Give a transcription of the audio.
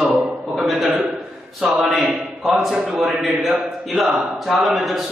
ఒక method. So అలానే concept ఓరియంటెడ్గా ఇలా చాలా మెథడ్స్.